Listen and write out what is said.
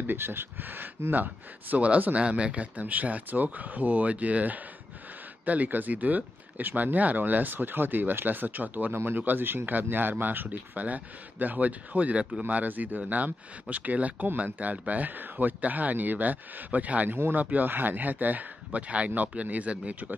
Kérdéses. Na, szóval azon elmélkedtem, srácok, hogy telik az idő, és már nyáron lesz, hogy 6 éves lesz a csatorna, mondjuk az is inkább nyár második fele, de hogy hogy repül már az idő, nem? Most kérlek, kommenteld be, hogy te hány éve, vagy hány hónapja, hány hete, vagy hány napja nézed még csak a